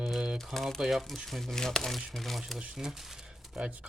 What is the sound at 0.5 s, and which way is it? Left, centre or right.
Speech, centre.